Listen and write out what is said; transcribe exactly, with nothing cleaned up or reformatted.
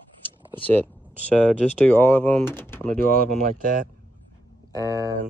That's it. So just do all of them. I'm gonna do all of them like that. And